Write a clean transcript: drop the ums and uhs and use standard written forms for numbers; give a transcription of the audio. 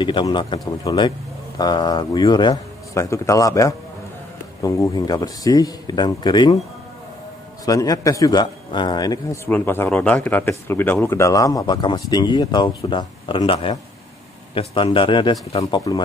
Kita menggunakan sabun colek, kita guyur ya. Setelah itu kita lap ya. Tunggu hingga bersih dan kering. Selanjutnya tes juga. Nah, ini kan sebelum dipasang roda kita tes terlebih dahulu ke dalam apakah masih tinggi atau sudah rendah ya. Tes standarnya dia sekitar 45